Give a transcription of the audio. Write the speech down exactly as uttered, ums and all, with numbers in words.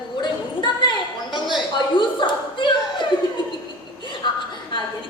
കൂടെ ഉണ്ടെന്നേ. ഉണ്ടെന്നേ. അയ്യോ, സത്യം. ആ, ആ, എനിക്ക്.